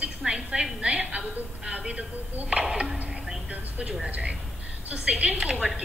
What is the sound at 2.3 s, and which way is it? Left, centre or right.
Speech, right.